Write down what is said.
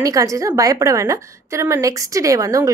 தண்ணி காய்ச்சிச்சுன்னா பயப்பட வேண்டாம். திரும்ப நெக்ஸ்ட் டே வந்து உங்களுக்கு.